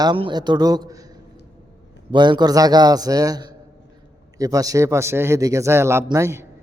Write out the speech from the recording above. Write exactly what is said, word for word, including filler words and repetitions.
এতটুক ভয়ঙ্কর জায়গা আছে এপাশে এপাশে, সেদিকে যায় লাভ নাই।